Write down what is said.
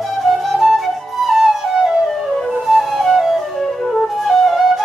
(no speech)